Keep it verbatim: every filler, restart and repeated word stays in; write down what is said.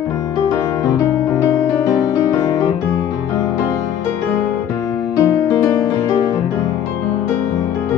(no speech)